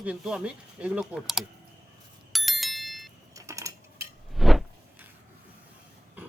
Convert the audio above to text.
কিন্তু আমি এগুলো করছি।